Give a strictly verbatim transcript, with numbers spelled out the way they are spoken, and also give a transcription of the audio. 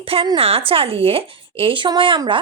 Fan না চালিয়ে এই সময় আমরা।